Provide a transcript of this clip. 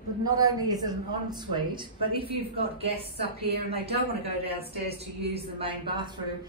But not only is it an ensuite, but if you've got guests up here and they don't want to go downstairs to use the main bathroom,